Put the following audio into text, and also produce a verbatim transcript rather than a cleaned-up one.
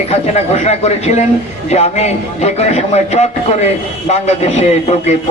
হাসিনা ঘোষণা করেছিলেন যে আমি যে কোনো সময় চট করে বাংলাদেশে ঢুকে।